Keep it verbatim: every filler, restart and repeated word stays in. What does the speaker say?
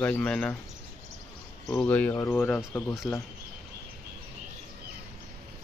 Guys मैना हो गई और वो रहा उसका घोंसला।